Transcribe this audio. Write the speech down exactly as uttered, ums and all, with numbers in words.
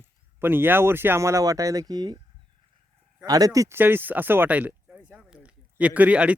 पण यावर्षी आम्हाला वाटायला की अडतीस चाळीस असं वाटायलं, एकरी अडीच.